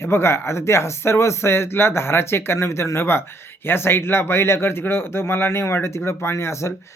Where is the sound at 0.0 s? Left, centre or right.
Left.